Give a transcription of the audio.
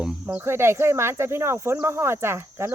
หมองเคยได้เคยหมานจ้ะพี่น้องฝนบ่ฮอดจ้ะก็